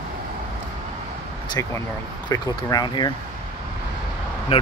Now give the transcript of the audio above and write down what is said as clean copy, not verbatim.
Take one more quick look around here. No